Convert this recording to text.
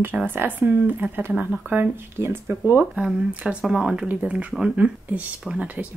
Schnell was essen. Er fährt danach nach Köln. Ich gehe ins Büro. Claudias Mama und Olivia sind schon unten. Ich brauche natürlich